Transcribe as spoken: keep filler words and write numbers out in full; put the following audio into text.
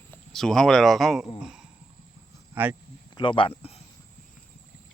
สู่เฮาบ่ได้หรอกเฮา หาย รอบาท